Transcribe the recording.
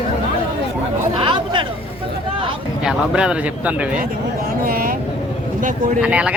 ఎలా బ్రదర్ చెప్తాను రవి. అన్న ఎలాగ.